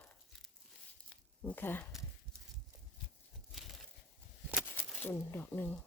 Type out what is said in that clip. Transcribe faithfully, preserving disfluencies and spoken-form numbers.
นี่ค่ะ ปุ่นดอกหนึ่ง